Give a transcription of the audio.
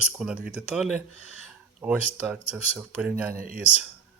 На дві деталі. Ось так це все в порівнянні із.